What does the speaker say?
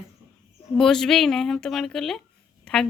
বসবেই না এখন তোমার কোলে। থাক।